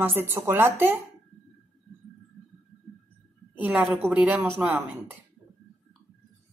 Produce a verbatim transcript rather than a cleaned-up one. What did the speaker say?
Más de chocolate y la recubriremos nuevamente.